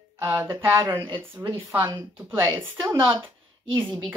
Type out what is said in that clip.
The pattern, it's really fun to play. It's still not easy because